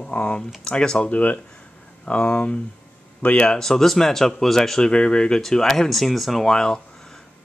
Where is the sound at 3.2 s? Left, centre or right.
Left.